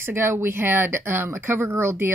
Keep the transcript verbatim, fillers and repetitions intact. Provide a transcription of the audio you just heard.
Ago we had um, a CoverGirl deal.